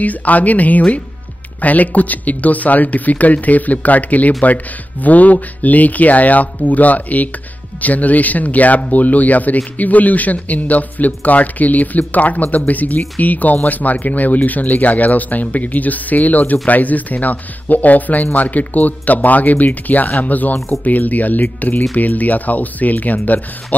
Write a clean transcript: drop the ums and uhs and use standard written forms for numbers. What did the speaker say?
चीज़ आगे नहीं हुई। पहले कुछ एक दो साल डिफिकल्ट थे फ्लिपकार्ट के लिए, बट वो लेके आया पूरा एक जनरेशन गैप बोल लो या फिर एक evolution in the Flipkart के लिए। फ्लिपकार्ट मतलब basically e commerce market में एवोल्यूशन लेके आ गया था उस टाइम पे, क्योंकि जो सेल और जो प्राइजेस थे ना वो ऑफलाइन मार्केट को तबाह के बीट किया, अमेजोन को पेल दिया, लिटरली पेल दिया था उस सेल के अंदर। और